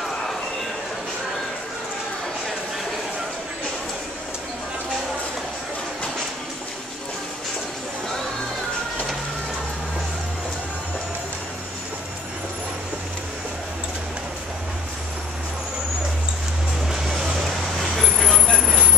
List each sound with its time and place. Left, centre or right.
16.8 s music: centre
18.0 s vehicle: centre